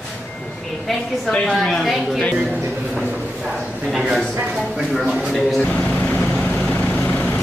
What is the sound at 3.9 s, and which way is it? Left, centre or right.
Speech, centre.